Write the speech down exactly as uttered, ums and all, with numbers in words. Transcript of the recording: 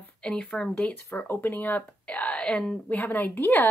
any firm dates for opening up, uh, and we have an idea.